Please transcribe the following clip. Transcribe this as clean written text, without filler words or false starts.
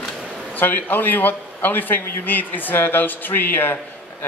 So only thing you need is those three.